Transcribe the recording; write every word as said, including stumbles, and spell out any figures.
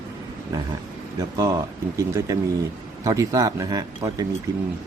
นะฮะแล้วก็จริงๆก็จะมีเท่าที่ทราบนะฮะก็จะมีพิมพ์